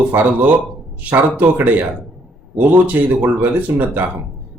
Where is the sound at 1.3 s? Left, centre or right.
Right.